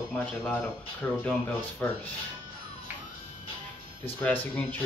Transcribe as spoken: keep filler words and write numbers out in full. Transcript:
My gelato, curl dumbbells first. This grassy green tree.